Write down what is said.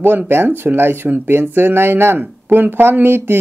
ဝူၼ်ႉပႅၼ်သုၼ်ႇလႆႈသုၼ်ႇပဵၼ်ၸိူဝ်းၼႆႉၼၼ်ႉ ပုၼ်ႈၽွၼ်းမီးတီႈ